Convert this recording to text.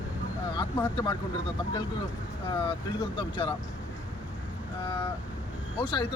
ಆತ್ಮಹತ್ಯೆ ಮಾಡ್ಕೊಂಡಿರ್ತಾರೆ. ತಮಗೆಲ್ರಿಗೂ ತಿಳಿದಿರುವಂಥ ವಿಚಾರ. ಬಹುಶಃ.